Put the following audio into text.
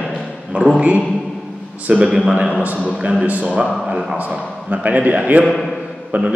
Merugi sebagaimana yang Allah sebutkan di surah Al-Asr. Makanya di akhir penulis